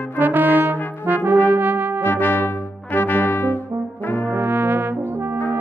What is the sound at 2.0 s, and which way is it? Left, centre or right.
Music, left.